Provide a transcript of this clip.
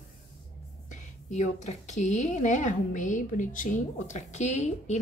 E outra aqui, né? Arrumei bonitinho. Outra aqui e